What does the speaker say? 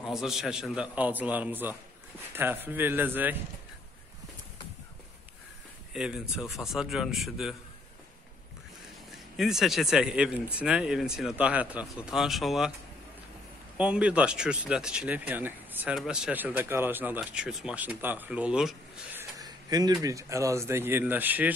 Hazır şəkildə alıcılarımıza təhvil veriləcək. Evin çöl fasad görünüşüdür. İndi isə keçək evin içinə. Evin içinə daha ətraflı tanış olaq. 11 daş kürsüdə tikilib, yəni sərbəst şəkildə qarajına da 2-3 maşın daxil olur. Hündür bir ərazidə yerləşir.